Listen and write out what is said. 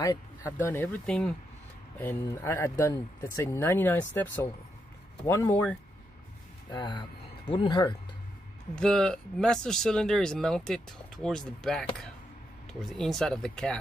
I have done everything, and I've done, let's say, 99 steps, so one more wouldn't hurt. The master cylinder is mounted towards the back, towards the inside of the cab.